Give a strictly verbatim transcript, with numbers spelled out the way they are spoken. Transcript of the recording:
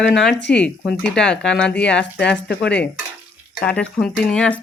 নাড়ছি খুন্তিটা কানা দিয়ে আস্তে আস্তে করে কাঠের খুন্তি নিয়ে।